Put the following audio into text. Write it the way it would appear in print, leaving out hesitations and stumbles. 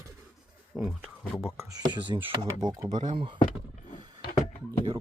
От, грубо кажучи, з іншого боку беремо. І.